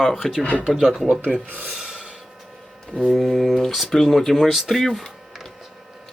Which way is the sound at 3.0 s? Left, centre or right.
Centre.